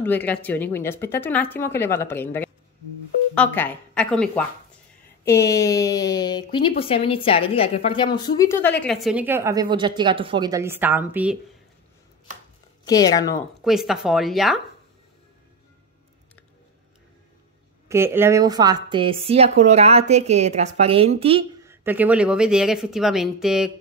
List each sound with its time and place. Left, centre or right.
0.0 s a woman's voice: centre
12.8 s speech: centre
13.7 s a woman's voice: centre
17.8 s a woman's voice: centre
21.6 s a woman's voice: centre